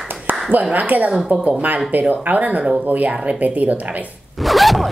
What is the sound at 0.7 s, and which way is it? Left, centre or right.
Speech, right.